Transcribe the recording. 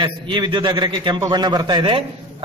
ಈ ವಿದ್ಯುತ್ ಅಗ್ರಕ್ಕೆ ಕೆಂಪು ಬಣ್ಣ ಬರ್ತಾ ಇದೆ.